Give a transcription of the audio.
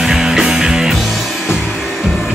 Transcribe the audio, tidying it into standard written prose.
(no speech)